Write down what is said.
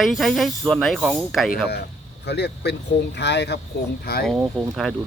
ใช้ส่วนไหนของไก่ครับ เขาเรียกเป็นโครงท้ายครับ โครงท้าย โอ้โครงท้ายดู